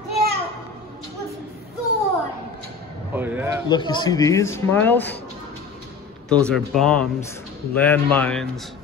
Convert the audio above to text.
Yeah, with sword. Oh yeah. Look, you see these, Miles? Those are bombs, landmines.